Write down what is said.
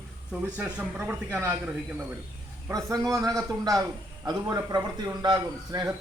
സുവിശേഷം പ്രവർത്തിക്കാൻ ആഗ്രഹിക്കുന്നവരും. പ്രസംഗം അതിനകത്തുണ്ടാകും, അതുപോലെ പ്രവൃത്തി ഉണ്ടാകും. സ്നേഹ.